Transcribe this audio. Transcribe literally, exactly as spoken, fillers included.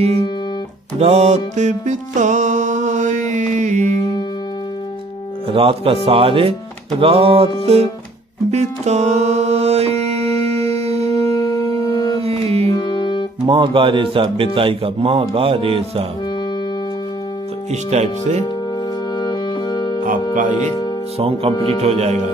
रात बिताई, रात का सारे रात बिताई, माँ गा रे सा, बिताई का माँ गा रे सा। तो इस टाइप से आपका ये सॉन्ग कंप्लीट हो जाएगा।